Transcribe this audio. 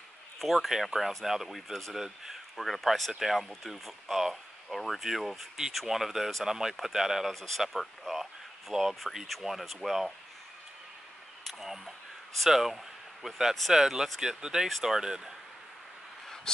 Four campgrounds now that we've visited. We're going to probably sit down, we'll do a review of each one of those, and I might put that out as a separate vlog for each one as well. So with that said, let's get the day started.